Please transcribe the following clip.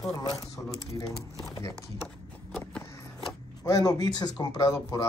Forma, solo tiren de aquí. Bueno, Beats es comprado por